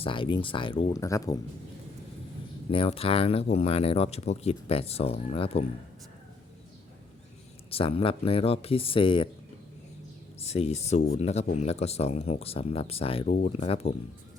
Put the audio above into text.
สายวิ่งสายรูดนะครับผม แนวทางนะครับผมมาในรอบเฉพาะกิจ 82 นะครับผม สำหรับในรอบพิเศษ 40 นะครับผมแล้วก็ 26สำหรับสายรูดนะครับผม